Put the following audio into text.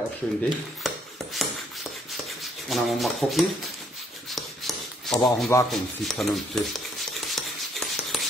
Auch schön dicht. Und dann wollen wir mal gucken, ob er auch im Vakuum zieht vernünftig.